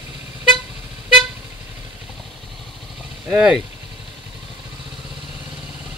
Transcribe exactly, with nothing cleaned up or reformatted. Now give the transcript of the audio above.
Hey!